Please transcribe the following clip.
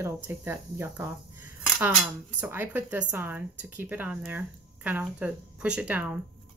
It'll take that yuck off. So I put this on to keep it on there, kind of to push it down.